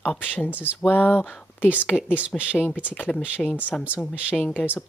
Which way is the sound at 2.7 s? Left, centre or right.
Left.